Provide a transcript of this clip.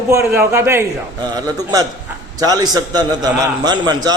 ઉભો જાઓ કા બેસી જાઓ. હા, એટલે ટૂંકમાં ચાલી શકતા નતા, માંડ માંડ.